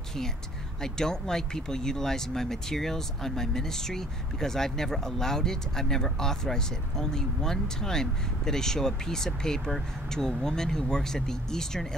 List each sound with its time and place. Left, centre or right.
0.9 s speech: centre